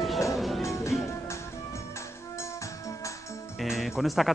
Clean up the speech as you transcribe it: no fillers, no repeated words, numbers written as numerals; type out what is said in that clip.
Con esta